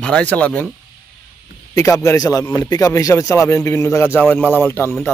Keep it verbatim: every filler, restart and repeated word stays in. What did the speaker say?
ভাড়ায় চালাবেন, pick up গাড়ি চালাবেন, মানে পিক আপ হিসাবে চালাবেন, বিভিন্ন জায়গায় যাওয়ার মালামাল টানবেন।